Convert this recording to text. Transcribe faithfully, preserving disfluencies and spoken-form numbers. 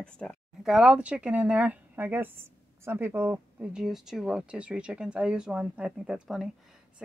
Next up, I got all the chicken in there. I guess some people would use two rotisserie chickens. I used one. I think that's plenty.